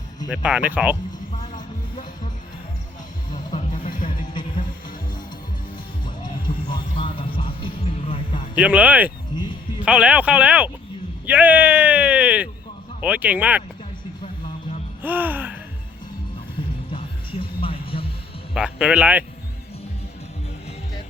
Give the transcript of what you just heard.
ในป่าในเขา เริ่มต้นกันตั้งแต่เด็กๆครับ วันนี้ชุมพรมาอันดับ3อีกหนึ่งรายการ เยี่ยมเลย เข้าแล้วเข้าแล้ว เย้ โอ้ยเก่งมาก ใจสิ่งแวดล้อมครับ น้องภูจากเชียงใหม่ครับ ไปไม่เป็นไร